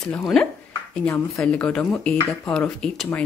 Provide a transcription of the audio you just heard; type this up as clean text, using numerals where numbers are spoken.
ስለሆነ እኛ የምንፈልገው ደግሞ a the power of h.